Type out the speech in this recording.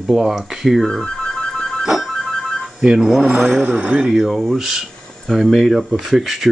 Block here. In one of my other videos, I made up a fixture.